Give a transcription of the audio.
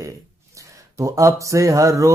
तो अब से हर रोज।